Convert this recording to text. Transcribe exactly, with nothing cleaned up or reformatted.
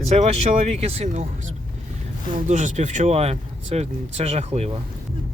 Це ваш чоловік і син. О, Господи. Ну, дуже співчуваємо. Це, це жахливо.